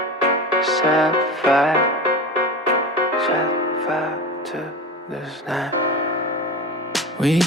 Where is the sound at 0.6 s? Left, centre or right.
Centre.